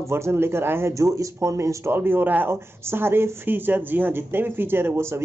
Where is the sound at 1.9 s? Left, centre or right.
Right.